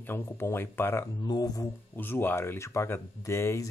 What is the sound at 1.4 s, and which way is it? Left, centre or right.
Speech, left.